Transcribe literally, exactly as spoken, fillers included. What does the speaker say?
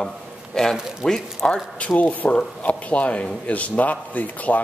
And we, our tool for applying is not the cloud.